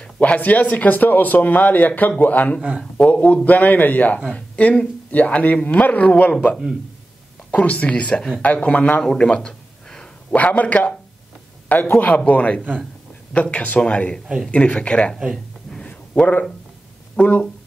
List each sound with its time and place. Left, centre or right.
0.0 s a man's voice: left
7.6 s a man's voice: left
9.0 s a sound: centre
10.3 s a man's voice: left
14.2 s a man's voice: centre
14.5 s a man's voice: left
15.1 s a man's voice: centre
15.7 s a sound: centre
17.2 s a man's voice: left